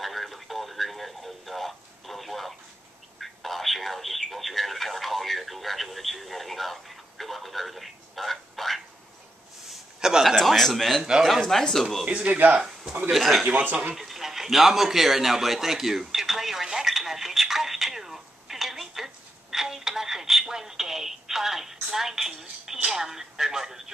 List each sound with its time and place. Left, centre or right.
0.0 s a sound: centre
3.2 s telephone: centre
9.9 s a sound: centre
10.4 s a man's voice: centre
12.1 s speech: right
12.5 s speech: centre
13.1 s a man's voice: centre
16.8 s telephone: centre
22.8 s a sound: centre